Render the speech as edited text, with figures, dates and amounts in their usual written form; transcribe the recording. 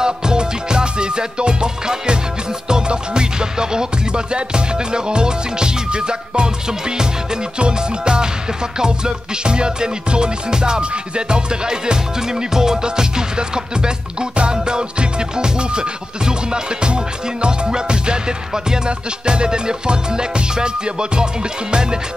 Profi-Klasse, ihr seid dope auf Kacke, wir sind stoned auf Weed. Rappt eure Hooks lieber selbst, denn eure Hoes sind schief. Ihr sagt bei uns zum Beat, denn die Tonis sind da. Der Verkauf läuft geschmiert, denn die Tonis sind da. Ihr seid auf der Reise zu dem Niveau und aus der Stufe, das kommt im Westen gut an. Bei uns kriegt ihr Berufe, auf der Suche nach der Crew, die den Osten representet. War ihr an erster Stelle, denn ihr Fotzen leckt die Schwänze. Ihr wollt rocken bis zum Ende.